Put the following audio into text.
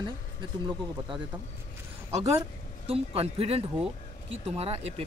है, मैं तुम लोगों को बता देता हूँ। अगर तुम कॉन्फिडेंट हो कि तुम्हारा ये।